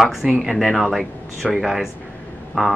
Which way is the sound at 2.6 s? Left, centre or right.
Centre.